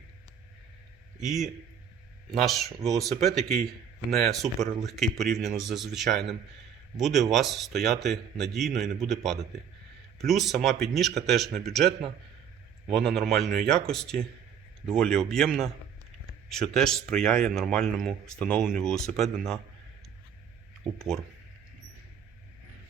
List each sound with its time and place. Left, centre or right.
1.2 s a man's voice: centre
21.0 s a man's voice: centre